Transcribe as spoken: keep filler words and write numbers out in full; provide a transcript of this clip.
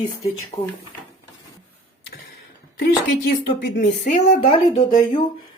Тістечко. Трішки тісто підмісила, далі додаю.